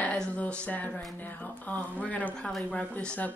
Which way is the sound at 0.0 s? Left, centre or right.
Centre.